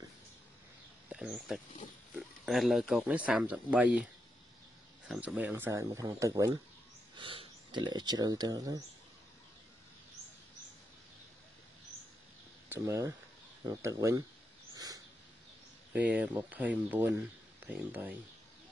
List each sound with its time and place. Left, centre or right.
1.0 s speech: centre
12.6 s speech: centre
15.9 s speech: centre